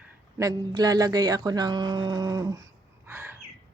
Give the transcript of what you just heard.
Naglalagay ako ng